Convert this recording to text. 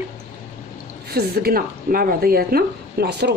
فزقنا مع بعضياتنا، نعصرو.